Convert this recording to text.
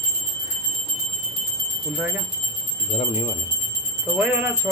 खुल रहा है क्या? गरम नहीं हुआ ना। तो वही वाला।